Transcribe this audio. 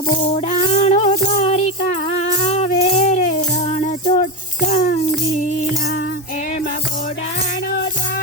બોડાણો દ્વારિકા આવે રે રણછોડ રંગીલા. એમ બોડાણો.